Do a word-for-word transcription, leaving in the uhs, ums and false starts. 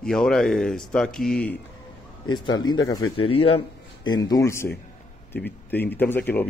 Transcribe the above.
Y ahora está aquí esta linda cafetería en Dulce. Te, te invitamos a que lo